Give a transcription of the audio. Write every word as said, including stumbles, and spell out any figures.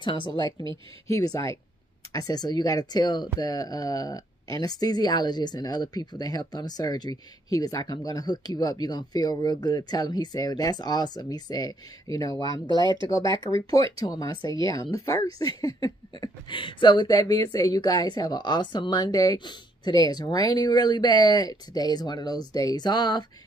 Tonsillectomy. He was like, I said, so you gotta tell the uh, anesthesiologist and other people that helped on the surgery. He was like, I'm gonna hook you up. You're gonna feel real good. Tell him. He said, that's awesome. He said, you know, well, I'm glad to go back and report to him. I said, yeah, I'm the first. So with that being said, you guys have an awesome Monday. Today is raining really bad. Today is one of those days off.